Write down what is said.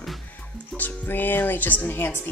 To really just enhance the